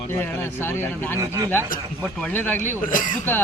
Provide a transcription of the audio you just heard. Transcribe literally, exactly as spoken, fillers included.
ಸಾರಿ ಅಣ್ಣ, ನಾನು ಇರಲಿಲ್ಲ, ಬಟ್ ಒಳ್ಳೇದಾಗಲಿ, ಒಂದು ಅದ್ಭುತ.